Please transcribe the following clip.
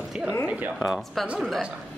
Tänker jag. Ja. Spännande.